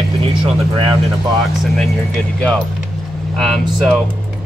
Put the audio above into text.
The neutral and the ground in a box, and then you're good to go. So.